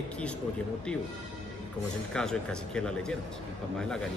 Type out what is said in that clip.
X o Y motivo, como es el caso del cacique de las leyendas, el papá de la gallina.